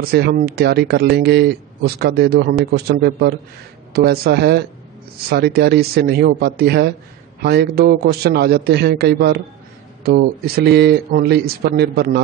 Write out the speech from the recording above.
से हम तैयारी कर लेंगे, उसका दे दो हमें क्वेश्चन पेपर। तो ऐसा है, सारी तैयारी इससे नहीं हो पाती है। हाँ, एक दो क्वेश्चन आ जाते हैं कई बार, तो इसलिए ओनली इस पर निर्भर ना।